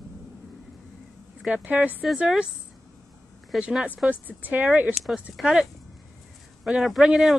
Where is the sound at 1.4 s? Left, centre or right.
Centre.